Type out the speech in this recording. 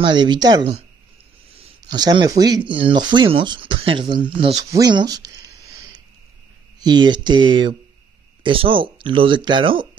De evitarlo. O sea, nos fuimos, perdón, nos fuimos y eso lo declaró.